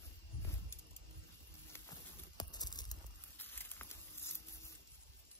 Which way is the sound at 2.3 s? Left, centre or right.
Centre.